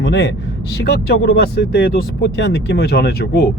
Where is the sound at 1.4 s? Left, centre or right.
Left.